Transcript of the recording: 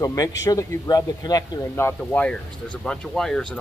So make sure that you grab the connector and not the wires. There's a bunch of wires in